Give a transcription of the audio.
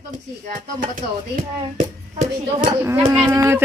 ต้มฉีกอะต้มกระโตติ ต้มฉีก